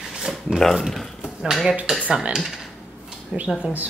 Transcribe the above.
None. No, we have to put some in. There's nothing.